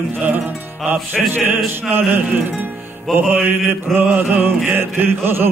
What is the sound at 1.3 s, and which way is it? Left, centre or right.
Chant, right.